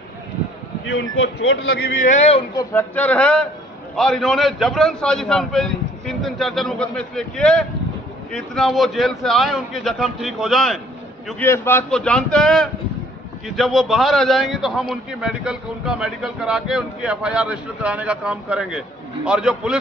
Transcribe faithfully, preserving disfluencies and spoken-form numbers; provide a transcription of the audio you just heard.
कि उनको चोट लगी हुई है, उनको फ्रैक्चर है और इन्होंने जबरन साजिशन पे तीन तीन चार चार मुकदमे इसलिए किए कि इतना वो जेल से आए, उनके जख्म ठीक हो जाएं, क्योंकि इस बात को जानते हैं कि जब वो बाहर आ जाएंगे तो हम उनकी मेडिकल उनका मेडिकल करा के उनकी F I R register कराने का काम करेंगे। और जो पुलिस।